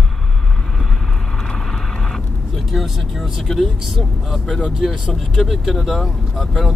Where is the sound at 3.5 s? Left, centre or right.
Centre.